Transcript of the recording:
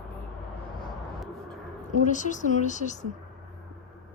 Uğraşırsın uğraşırsın.